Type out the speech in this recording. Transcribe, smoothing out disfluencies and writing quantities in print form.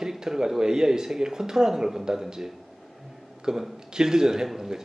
캐릭터를 가지고 AI 세계를 컨트롤하는 걸 본다든지, 그러면 길드전을 해보는 거지.